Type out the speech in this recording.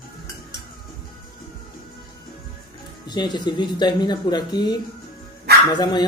Gente, esse vídeo termina por aqui, mas amanhã